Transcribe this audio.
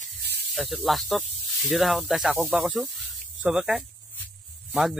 তাৰপিছত লাষ্টত ভিডিঅ' দেখাত গাইছ, আকৌ একবাৰ কৈছোঁ চবকে মাঘ।